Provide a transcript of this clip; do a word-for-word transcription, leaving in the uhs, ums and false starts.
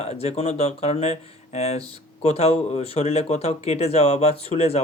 যে কোনো কারণে কোথাও শরীরে কোথাও কেটে যাওয়া বা ছুলে যাওয়া।